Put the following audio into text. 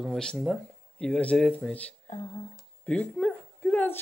Başından. İyi, acele etme hiç. Aha. Büyük mü? Birazcık.